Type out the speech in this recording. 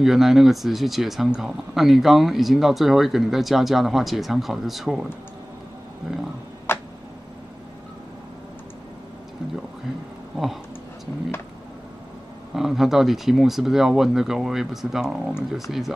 原来那个值去解参考嘛。那你刚刚已经到最后一个，你再加加的话，解参考是错的，对啊，这样就 OK。哦，终于，啊，他到底题目是不是要问那个，我也不知道，我们就是一直。